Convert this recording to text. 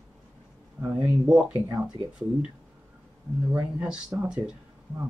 I mean, walking out to get food, and the rain has started. Wow.